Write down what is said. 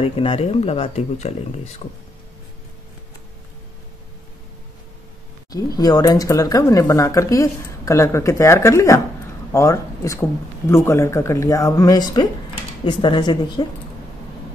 किनारे हम लगाते हुए चलेंगे इसको। कि ये ऑरेंज कलर का मैंने बना करके ये कलर करके तैयार कर लिया और इसको ब्लू कलर का कर लिया। अब मैं इस पे इस तरह से देखिए।